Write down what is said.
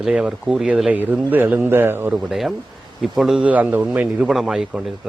அவர் கூறியதில் இருந்து எழுந்த ஒரு விடயம் இப்பொழுது அந்த உண்மை நிரூபணமாகிக் கொண்டிருக்கிறது.